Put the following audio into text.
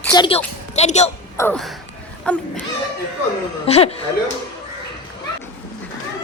ചാടിക്കോ ചാടിക്കോ. അമ്മ. ഹലോ.